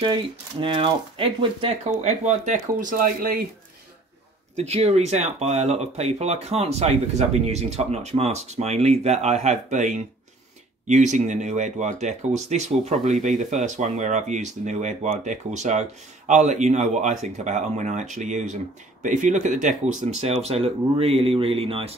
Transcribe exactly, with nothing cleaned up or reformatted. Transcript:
Now, Eduard Decal, Eduard Decals lately, the jury's out by a lot of people. I can't say, because I've been using Top Notch Masks mainly, that I have been using the new Eduard decals. This will probably be the first one where I've used the new Eduard decals, so I'll let you know what I think about them when I actually use them. But if you look at the decals themselves, they look really, really nice.